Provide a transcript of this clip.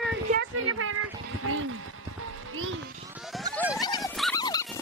Yes, finger painter. Green. Green.